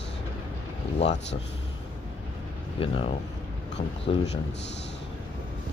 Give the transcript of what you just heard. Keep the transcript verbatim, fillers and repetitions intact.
Lots of, you know, conclusions.